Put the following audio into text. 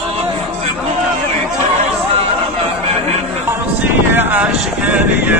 ز پای تا سر همه اخلاصی اشکری.